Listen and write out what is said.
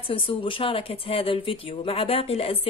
تنسوا مشاركة هذا الفيديو مع باقي الأصدقاء.